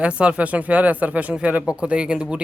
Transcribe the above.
SR fashion fair, SR fashion ফেয়ারের পক্ষ থেকে কিন্তু।